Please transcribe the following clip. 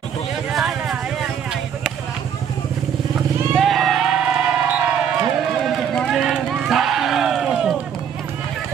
Poin untuk Mabel, 1-0.